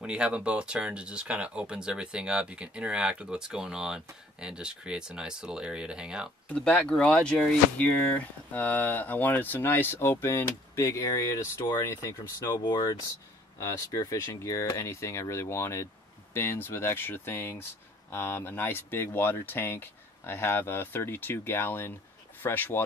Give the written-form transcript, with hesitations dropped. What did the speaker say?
When you have them both turned, it just kind of opens everything up. You can interact with what's going on and just creates a nice little area to hang out. For the back garage area here, I wanted some nice open, big area to store anything from snowboards, spearfishing gear, anything I really wanted. Bins with extra things, a nice big water tank. I have a 32-gallon freshwater